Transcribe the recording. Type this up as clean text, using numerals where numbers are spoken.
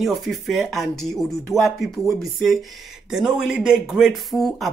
Of Ife and the Oduduwa people wey be say they no really dey grateful.